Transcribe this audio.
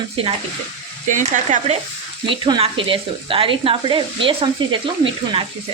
ચમચી નાખી છે. તેની સાથે આપણે મીઠું નાખી દઈશું. તો આ રીતના આપણે 2 ચમચી જેટલું મીઠું નાખ્યું છે.